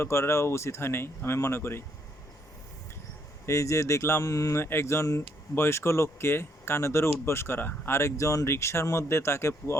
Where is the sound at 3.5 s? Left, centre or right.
Left.